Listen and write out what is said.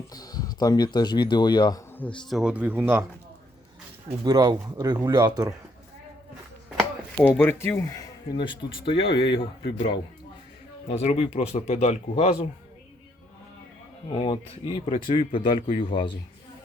Там є теж відео, я з цього двигуна убирав регулятор обертів. Він ось тут стояв, я його прибрав. Зробив просто педальку газу. От, і працюю педалькою газу.